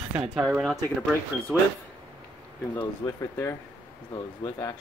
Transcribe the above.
Kind of tired right now, taking a break from Zwift. Doing a little Zwift right there. A little Zwift action.